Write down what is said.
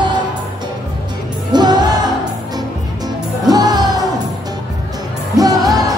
Whoa, whoa, whoa.